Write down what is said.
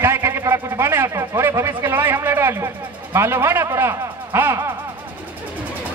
जाए के तोरा कुछ बने हतो, तोरे भविष्य के लड़ाई हम लड़ रहलियो, मालूम हो ना तोरा? हाँ।